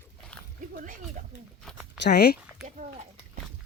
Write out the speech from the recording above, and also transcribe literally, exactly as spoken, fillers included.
ญี่ปุ่นไม่มีดอก ใช่ เจ็ดเท่าไหร่